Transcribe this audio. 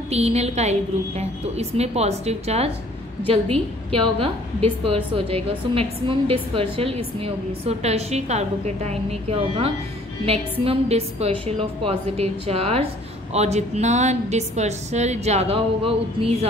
तीन alkyl group हैं, तो इसमें पॉजिटिव चार्ज जल्दी क्या होगा, डिस्पर्स हो जाएगा। So maximum dispersal इसमें होगी। सो टर्शरी कार्बोकेटाइन में क्या होगा, maximum dispersal of positive charge, और जितना डिस्पर्सल ज़्यादा होगा उतनी।